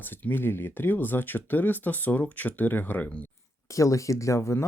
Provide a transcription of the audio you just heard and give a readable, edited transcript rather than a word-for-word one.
Мл за 444 гривні. Келихи для вина.